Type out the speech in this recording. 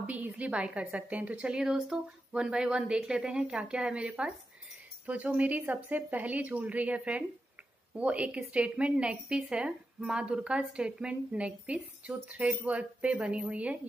भी easily bye कर सकते हैं। तो चलिए दोस्तों, one by one देख लेते हैं क्या क्या है मेरे पास। तो जो मेरी सबसे पहली ज्वेलरी है फ्रेंड, वो एक statement neck piece है, माँ दुर्गा statement neck piece, जो थ्रेड वर्क पे बनी हुई है।